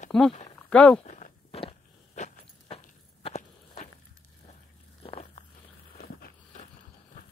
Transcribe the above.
Come on, go.